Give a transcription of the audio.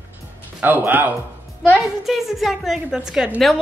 Oh, wow. Why does it taste exactly like it? That's good. No